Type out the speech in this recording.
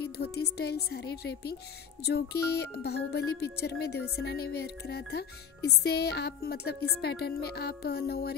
धोती style sari draping, जो कि Baahubali picture में देवसेना ने वेयर करा था। इससे आप मतलब इस पैटर्न में आप नौवारी।